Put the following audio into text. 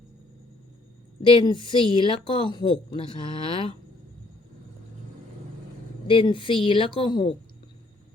เด่น4แล้วก็6นะคะ เด่น4แล้วก็6